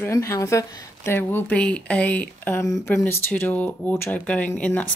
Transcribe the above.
Room, however, there will be a Brimnes two-door wardrobe going in that